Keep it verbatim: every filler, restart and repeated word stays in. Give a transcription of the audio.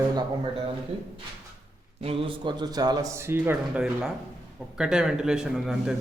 అప్పం పెట్టడానికి. నువ్వు చూసుకోవచ్చు, చాలా చీకటి ఉంటుంది ఇలా. ఒక్కటే వెంటిలేషన్ ఉంది అంతే.